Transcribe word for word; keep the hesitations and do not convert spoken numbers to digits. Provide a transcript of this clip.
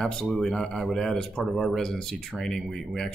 Absolutely, and I, I would add, as part of our residency training, we, we actually